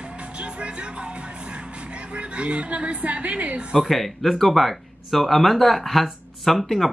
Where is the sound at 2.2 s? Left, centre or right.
Right.